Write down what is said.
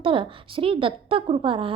तर श्री दत्त कृपा.